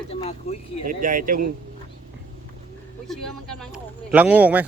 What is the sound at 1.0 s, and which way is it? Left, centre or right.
Speech, right.